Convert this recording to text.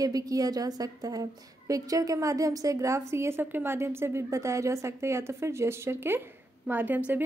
भी किया जा सकता है। पिक्चर के माध्यम से, ग्राफ्स, ये सब के माध्यम से भी बताया जा सकता है, या तो फिर जेस्चर के माध्यम से भी।